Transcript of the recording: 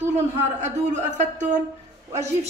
طول النهار ادول وافتل وأجيب.